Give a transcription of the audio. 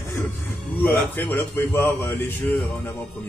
Ou après, voilà, vous pouvez voir les jeux en avant-première.